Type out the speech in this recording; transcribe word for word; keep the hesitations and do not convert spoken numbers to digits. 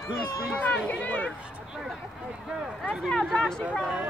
Who's the worst? That's how Joshy Brian.